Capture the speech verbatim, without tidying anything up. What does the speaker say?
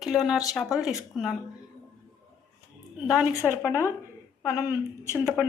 కిలోన్నర చేపలు తీసుకున్నాను. దానికి సరిపడా మనం చింతపండు.